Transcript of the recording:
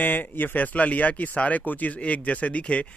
ये फैसला लिया कि सारे कोचेज एक जैसे दिखे।